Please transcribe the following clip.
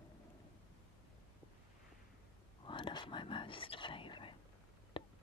One of my most favorite.